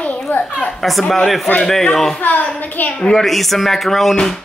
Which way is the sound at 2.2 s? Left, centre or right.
Left.